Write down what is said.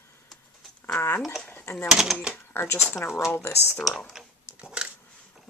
on, and then we are just going to roll this through.